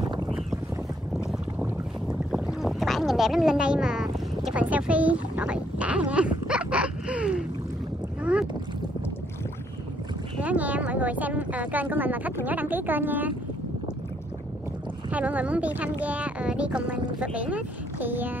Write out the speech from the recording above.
Cái bãi nhìn đẹp lắm, lên đây mà chụp hình selfie rồi đã rồi nha. Đó. Nhớ nha mọi người xem kênh của mình mà thích thì nhớ đăng ký kênh nha. Hay mọi người muốn đi tham gia đi cùng mình vượt biển á, thì.